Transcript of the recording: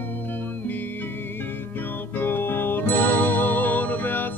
Un niño color de